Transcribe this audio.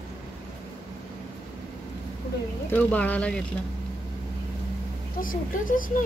कुठे गेला? तो बाळाला घेतला. तो सुटतच नाही.